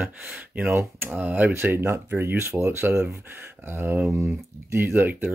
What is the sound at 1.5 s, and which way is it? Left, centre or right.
Speech, right.